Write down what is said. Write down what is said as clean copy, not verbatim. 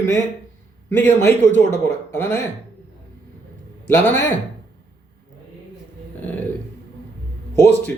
இன்னைக்கு மைக் வச்சு ஓட்ட போறேன், அதானே? இல்லை அதானே? ஹோஸ்ட்.